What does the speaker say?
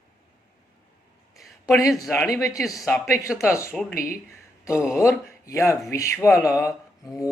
पण ही जाणीवेची सापेक्षता सोडली तर या विश्वाला.